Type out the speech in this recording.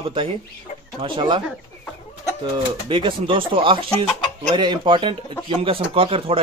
بہٕ تۄہہِ، ماشاء اللہ۔ تہٕ بیٚیہِ گژھن دوستو اکھ چیٖز واریاہ اِمپاٹنٹ، یِم گژھن کۄکر تھوڑا۔